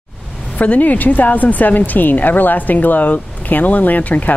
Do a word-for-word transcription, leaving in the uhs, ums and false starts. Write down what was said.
For the new two thousand seventeen Everlasting Glow Candle and Lantern Catalog,